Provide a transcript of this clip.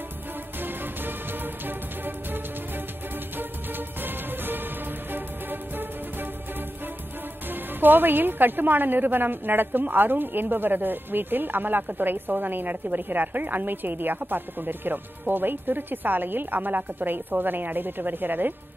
கோவையில் கட்டுமான நிறுவனம் நடத்தும் அருண் என்பவரது வீட்டில் அமலாக்கத்துறை சோதனை நடத்தி வருகிறார்கள். அண்மை செய்தியாக பார்த்துக் கொண்டிருக்கிறோம். கோவை திருச்சி சாலையில் அமலாக்கத்துறை சோதனை நடைபெற்று வருகிறது.